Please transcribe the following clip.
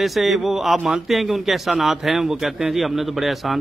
से वो आप मानते हैं कि उनके एहसानात हैं? वो कहते हैं जी हमने तो बड़े एहसान।